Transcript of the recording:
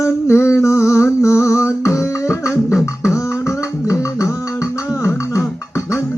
நன்னே நான் நானே நன்னே நானே நான் நான்.